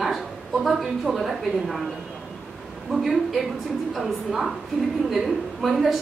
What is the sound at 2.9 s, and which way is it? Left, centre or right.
Speech, centre.